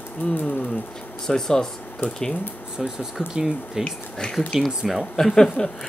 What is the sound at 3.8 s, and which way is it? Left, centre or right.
Speech, centre.